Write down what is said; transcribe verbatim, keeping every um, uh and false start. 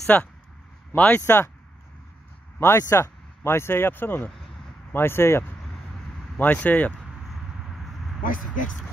Maysa. Maysa. Maysa. Maysa'ya yapsan onu. Maysa'ya yap. Maysa'ya yap. Maysa gel.